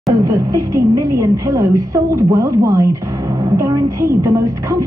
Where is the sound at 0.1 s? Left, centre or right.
Centre.